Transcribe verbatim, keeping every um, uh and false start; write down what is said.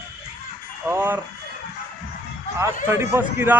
और आज thirty first की रात।